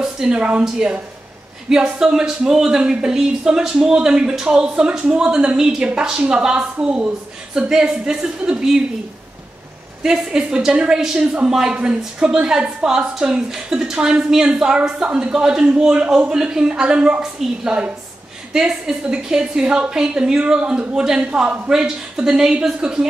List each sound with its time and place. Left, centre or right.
0.0 s a woman's voice: centre
10.0 s a woman's voice: centre
17.2 s a woman's voice: centre